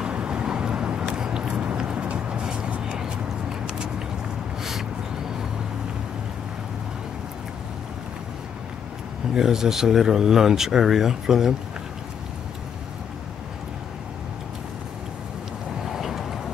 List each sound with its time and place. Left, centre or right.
0.0 s vehicle: right
2.9 s a sound: centre
9.3 s speech: centre
15.8 s vehicle: centre